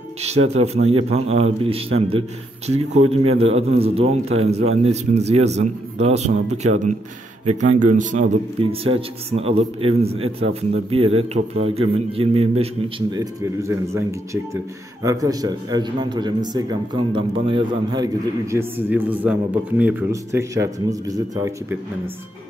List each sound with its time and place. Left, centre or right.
0.5 s a man's voice: right